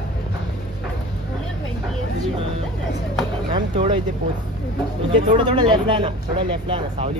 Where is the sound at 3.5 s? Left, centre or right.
Centre.